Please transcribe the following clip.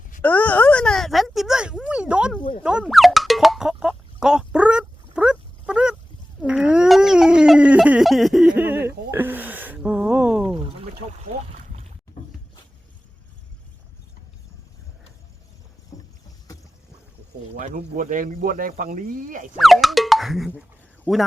เออเออนั่นแหละแสนจิบด้วยอุ้ยโดนโดนเคาะเคาะเคาะเกาะปรึดปรึดปรึด โอ้ มันไม่ชอบเคาะ โอ้โหไอ้นุ่นบัวแดงมีบัวแดงฝั่งนี้ไอ้แสน อุ้ย